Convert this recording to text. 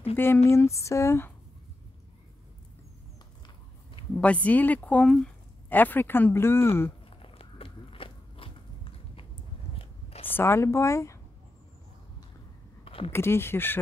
Erdbeerminze, Basilikum, African Blue, Salbei, griechische.